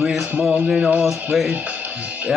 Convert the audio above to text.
Smoking.